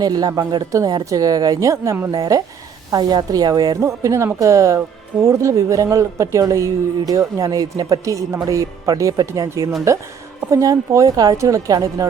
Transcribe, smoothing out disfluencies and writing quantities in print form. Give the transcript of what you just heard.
എല്ലാം പങ്കെടുത്ത് നേർച്ചയൊക്കെ കഴിഞ്ഞ് നമ്മൾ നേരെ യാത്രയാവുകയായിരുന്നു. പിന്നെ നമുക്ക് കൂടുതൽ വിവരങ്ങൾ പറ്റിയുള്ള ഈ വീഡിയോ ഞാൻ ഇതിനെപ്പറ്റി, നമ്മുടെ ഈ പള്ളിയെപ്പറ്റി ഞാൻ ചെയ്യുന്നുണ്ട്. അപ്പോൾ ഞാൻ പോയ കാഴ്ചകളൊക്കെയാണ്.